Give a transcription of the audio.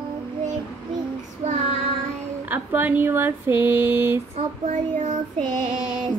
Great big smile upon your face. Upon your face.